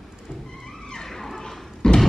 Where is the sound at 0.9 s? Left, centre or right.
Centre.